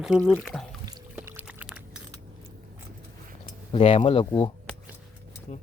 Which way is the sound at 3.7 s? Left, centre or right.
Left.